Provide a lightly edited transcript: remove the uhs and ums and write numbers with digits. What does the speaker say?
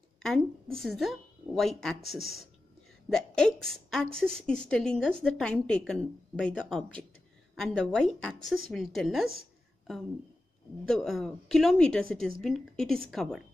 and this is the y-axis. The x-axis is telling us the time taken by the object, and the y-axis will tell us the kilometers it is covered.